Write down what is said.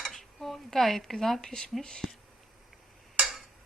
O gayet güzel pişmiş.